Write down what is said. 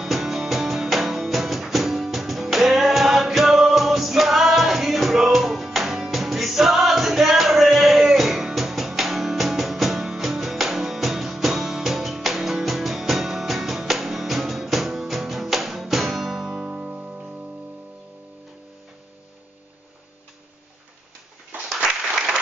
There goes my hero, he's ordinary.